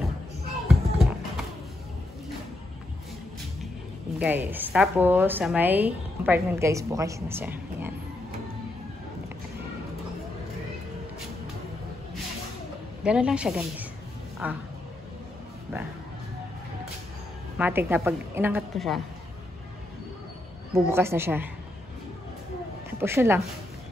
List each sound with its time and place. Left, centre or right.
0.7 s a sound: centre
4.2 s a woman's voice: centre
13.0 s a woman's voice: centre
17.6 s a woman's voice: centre
20.7 s a woman's voice: centre
22.8 s speech: centre